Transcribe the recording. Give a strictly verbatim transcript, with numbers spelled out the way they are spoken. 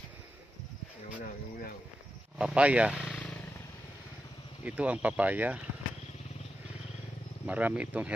Papaya. Ito ang papaya. Marami itong